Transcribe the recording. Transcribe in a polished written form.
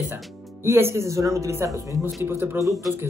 Y es que se suelen utilizar los mismos tipos de productos que